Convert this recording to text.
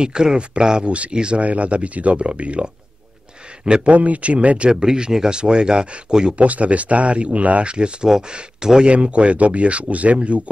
Krv pravu s Izraela da bi ti dobro bilo. Ne pomiči međe bližnjega svojega koju postave stari u nasljedstvo tvojem koje dobiješ u zemlju.